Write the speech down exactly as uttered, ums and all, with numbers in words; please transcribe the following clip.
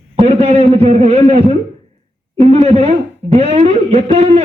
కొడుకాదారం చివరికి ఏం రాశాడు? ఇందులో దేవుడు ఎక్కడున్నాడు?